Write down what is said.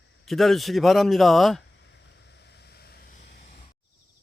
기다려 주시기 바랍니다.